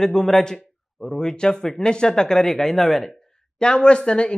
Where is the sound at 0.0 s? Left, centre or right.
Centre.